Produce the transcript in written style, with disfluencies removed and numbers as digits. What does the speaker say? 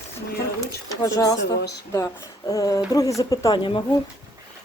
Моя ручка, Пожалуйста. Це все ваше. Да. Друге запитання можу?